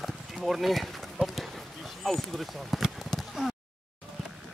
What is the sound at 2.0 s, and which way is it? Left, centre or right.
Speech, centre.